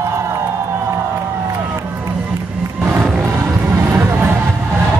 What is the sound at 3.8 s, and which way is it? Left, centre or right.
Music, right.